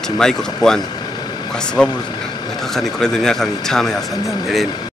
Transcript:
Michael Kapwani, kwa sababu nataka nikoleze miaka 5 ya Samia mbeleni.